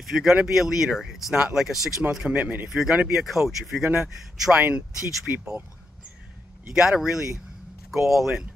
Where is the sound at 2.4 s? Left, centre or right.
Right.